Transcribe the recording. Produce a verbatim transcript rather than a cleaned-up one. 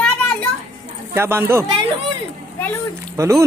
क्या बांधो? Balloon balloon balloon.